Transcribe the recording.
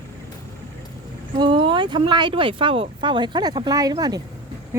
โอ้ยทำลายด้วยเฝ้าเฝ้าให้เขาได้ทำลายหรือเปล่าเนี่ย